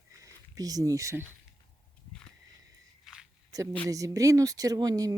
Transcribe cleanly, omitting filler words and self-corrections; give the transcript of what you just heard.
Пізніше. Це буде зібрінус червоні.